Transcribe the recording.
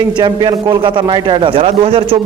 Champion Kolkata night Riders, যারা 2024।